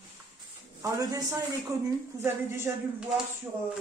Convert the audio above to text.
Alors le dessin, il est connu, vous avez déjà dû le voir sur